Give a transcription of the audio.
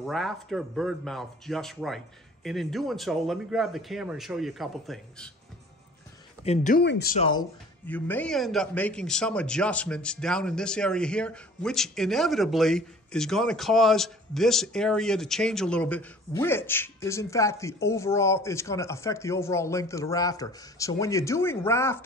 Rafter birdmouth just right. And in doing so, let me grab the camera and show you a couple things. In doing so, you may end up making some adjustments down in this area here, which inevitably is going to cause this area to change a little bit, which is in fact the overall, it's going to affect the overall length of the rafter. So when you're doing rafter